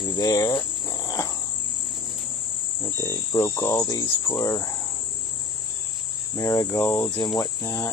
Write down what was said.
There. They broke all these poor marigolds and whatnot.